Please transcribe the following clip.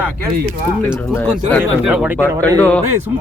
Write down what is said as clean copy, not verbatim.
ಎಲ್ರನ್ನ ಎತ್ತಾಕೊಂಡು ರುಬ್ಬಾಕೊಂಡು.